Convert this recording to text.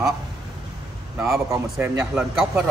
Đó, bà con mình xem nha, lên cốc hết rồi.